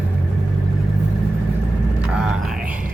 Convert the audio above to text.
Ay.